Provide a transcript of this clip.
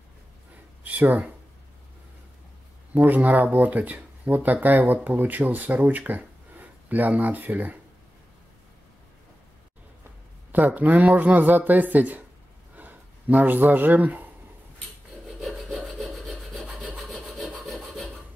Все. Можно работать. Вот такая вот получилась ручка для надфиля. Так, ну и можно затестить наш зажим.